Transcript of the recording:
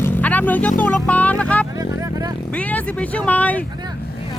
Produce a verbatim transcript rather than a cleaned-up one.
อันดับหนึ่งเจ้าตู้ลำปางนะครับ บี เอส ซี พี เชียงใหม่